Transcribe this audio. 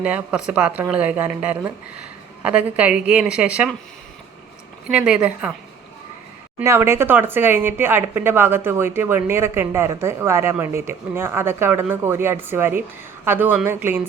പിന്നെ കുറച്ച് പാത്രങ്ങൾ കഴുകാനുണ്ടായിരുന്നു. അതൊക്കെ കഴുകിയതിന് ശേഷം പിന്നെ എന്ത് ചെയ്ത്, പിന്നെ അവിടെയൊക്കെ തുടച്ച് കഴിഞ്ഞിട്ട് അടുപ്പിന്റെ ഭാഗത്ത് പോയിട്ട് വെണ്ണീറൊക്കെ ഉണ്ടായിരുന്നു വാരാൻ വേണ്ടിയിട്ട്. പിന്നെ അതൊക്കെ അവിടെ നിന്ന് കോരി അടിച്ച് വാരി അതും ഒന്ന് ക്ലീൻ.